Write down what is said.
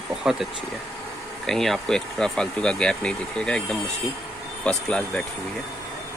बहुत अच्छी है, कहीं आपको एक्स्ट्रा फालतू का गैप नहीं दिखेगा, एकदम machine first class बैठी हुई है।